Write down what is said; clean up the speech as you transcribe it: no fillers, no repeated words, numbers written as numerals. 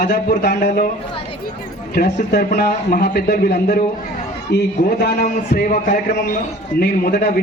Rajapur తాండాలో trust తరపున మహాపెద్దలు వీళ్ళందరూ ఈ గోదానం సేవ కార్యక్రమం నేను మొదట.